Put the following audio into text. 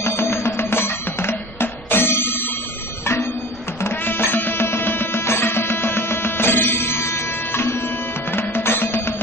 (no speech)